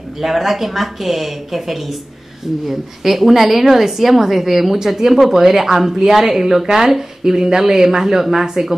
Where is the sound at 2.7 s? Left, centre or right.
Centre.